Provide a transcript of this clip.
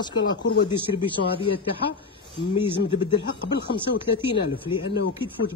Parce que la courroie distribution هذه تاعها لازم تبدلها قبل 35,000، لأنه كي تفوت.